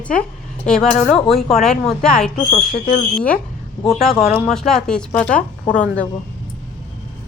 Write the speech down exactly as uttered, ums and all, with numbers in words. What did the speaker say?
এবার হলো ওই কড়াইয়ের মধ্যে আর একটু সর্ষে তেল দিয়ে গোটা গরম মশলা আর তেজপাতা ফোড়ন দেবো।